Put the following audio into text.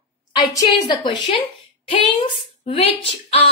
I change the question. Things which